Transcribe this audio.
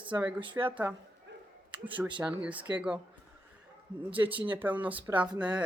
Z całego świata uczyły się angielskiego. Dzieci niepełnosprawne.